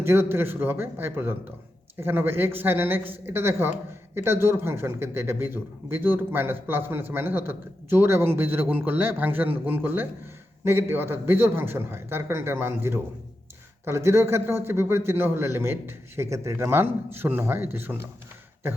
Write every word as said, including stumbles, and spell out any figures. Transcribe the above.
Zero থেকে শুরু হবে পাই পর্যন্ত। এখানে হবে x sine n x. এটা দেখো, এটা জোড় ফাংশন, কিন্তু এটা বিজোড়। বিজোড় minus plus minus minus, অর্থাৎ জোড় এবং বিজোড়ে গুণ করলে, ফাংশন গুণ করলে নেগেটিভ, অর্থাৎ বিজোড় ফাংশন হয়, তার কারণে এটার মান জিরো। তাহলে জিরোর ক্ষেত্রে হচ্ছে বিপরীত চিহ্ন হলে লিমিট, সেই ক্ষেত্রে এটার মান শূন্য হয়, এটি শূন্য। দেখো।